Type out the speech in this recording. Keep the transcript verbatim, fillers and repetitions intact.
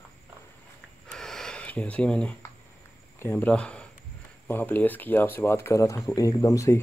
जैसे ही मैंने कैमरा वहाँ प्लेस किया, आपसे बात कर रहा था, तो एकदम से ही।